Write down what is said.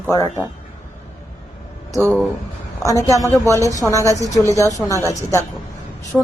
করাটা। তো অনেকে আমাকে বলে সোনাগাছি চলে যাও, সোনাগাছি। দেখো।